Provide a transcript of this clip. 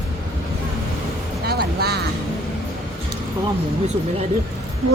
ลาหวานว่า เพราะว่าหมูไม่สุกไม่ได้เด้อ